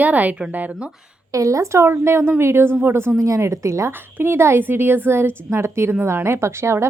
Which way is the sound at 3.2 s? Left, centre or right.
Right.